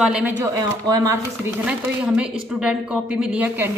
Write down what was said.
वाले में जो OMR की सीरीज है ना, तो ये हमें स्टूडेंट कॉपी मिली है।